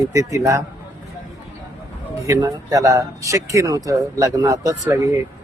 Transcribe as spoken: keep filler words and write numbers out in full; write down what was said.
ते तिला घेणं त्याला शक्य नव्हतं. लग्नातच लगे.